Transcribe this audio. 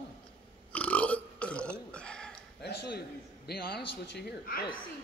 Completely. Actually, be honest with you here. Look.